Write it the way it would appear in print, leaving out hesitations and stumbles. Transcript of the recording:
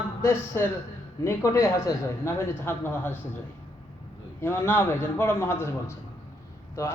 মুহাদ্দিসের নিকটে হাদিস জয়ীফ, নাভের নিচে হাত মাথা হাদিস জয়ীফ। ইমাম নববী একজন বড় মুহাদ্দিস বলছেন। তো।